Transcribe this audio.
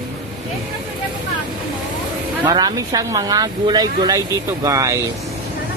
Marami siyang mga gulay-gulay dito, guys.